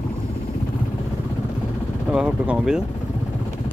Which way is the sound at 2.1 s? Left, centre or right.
Centre.